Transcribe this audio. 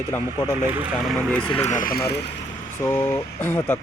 రైతులు అమ్ముకోవడం లేదు, చాలా మంది ఏసీలు నెడుతున్నారు. సో తక్కువ.